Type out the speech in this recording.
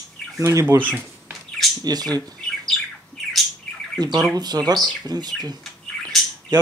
Но не больше. Если не порвутся, а так, в принципе. Я